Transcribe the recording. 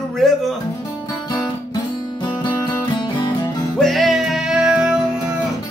River. Well,